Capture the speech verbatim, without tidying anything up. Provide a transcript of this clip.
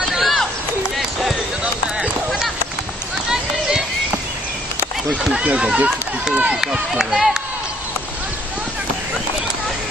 Coś pięknego, bieg kilkowo.